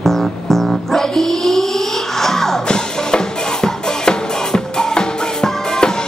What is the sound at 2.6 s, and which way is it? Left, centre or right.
Music, centre.